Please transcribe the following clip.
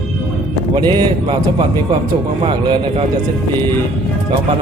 วันนี้บ่าวสมบัติมีความสุขมากๆเลยนะครับ จะสิ้นปี